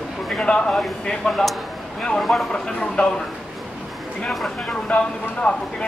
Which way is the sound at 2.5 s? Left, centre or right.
Left.